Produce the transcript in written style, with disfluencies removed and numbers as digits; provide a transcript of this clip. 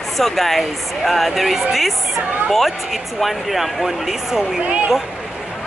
So guys, there is this boat, it's 1 dirham only, so we will go.